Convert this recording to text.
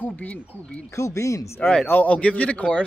Cool bean, cool bean. Cool beans. All right, I'll give you the course.